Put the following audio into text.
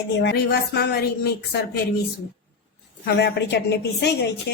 દેવા. રિવર્સમાં મિક્સર ફેરવીશું. હવે આપણી ચટણી પીસાઈ ગઈ છે.